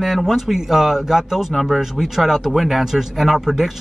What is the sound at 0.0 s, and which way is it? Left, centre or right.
Speech, centre.